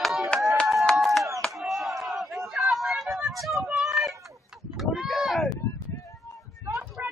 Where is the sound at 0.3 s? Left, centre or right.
Centre.